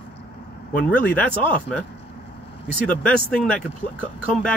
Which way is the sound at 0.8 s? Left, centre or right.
Centre.